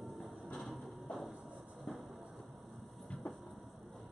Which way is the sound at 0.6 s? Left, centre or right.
Centre.